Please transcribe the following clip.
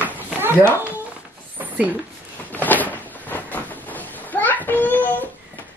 ¿Ya? Sí. Papi.